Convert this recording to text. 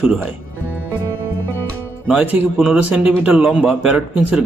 শুরু হয়। 9 থেকে 15 সেন্টিমিটার লম্বা প্যারট ফিঞ্চের।